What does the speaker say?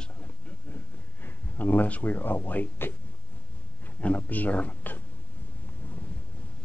Of it unless we're awake and observant.